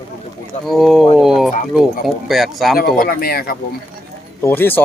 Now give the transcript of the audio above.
โอ้ ลูก 68 สามตัว แต่ว่าคนละแม่ครับผม ตัวที่